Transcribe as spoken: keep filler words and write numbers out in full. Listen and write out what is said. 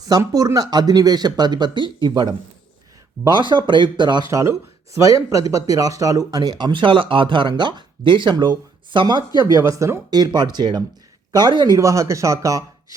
సంపూర్ణ అధినివేశ ప్రతిపత్తి ఇవ్వడం. భాషా ప్రయుక్త రాష్ట్రాలు, స్వయం ప్రతిపత్తి రాష్ట్రాలు అనే అంశాల ఆధారంగా దేశంలో సమాఖ్య వ్యవస్థను ఏర్పాటు చేయడం. కార్యనిర్వాహక శాఖ.